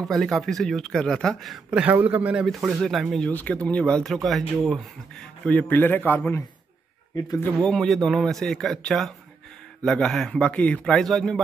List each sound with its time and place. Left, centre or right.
0.1 s speech: centre
1.7 s a man's voice: right
2.4 s speech: centre
3.3 s speech: left
4.0 s speech: centre
5.4 s a man's voice: left
7.6 s speech: centre
10.4 s speech: left; by 11.4 s centre